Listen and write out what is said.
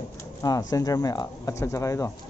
हाँ, सेंटर में अच्छा जगह है तो।